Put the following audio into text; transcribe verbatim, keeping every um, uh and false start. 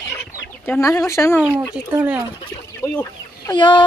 Cho nó có sáng nào một chị tôi liền. Ôi yo. Ôi yo.